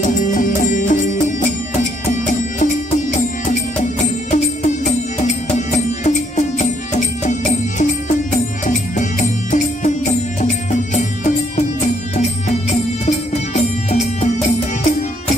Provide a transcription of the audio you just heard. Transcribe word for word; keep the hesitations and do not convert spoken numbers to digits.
(no speech)